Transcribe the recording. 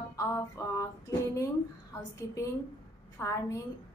Of cleaning, housekeeping, farming.